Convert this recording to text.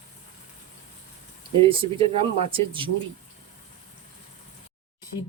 এই রেসিপিটার নাম মাছের ঝুড়ি।